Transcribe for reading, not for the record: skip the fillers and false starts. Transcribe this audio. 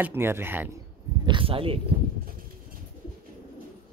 زعلتني يا الريحاني، اخس عليك.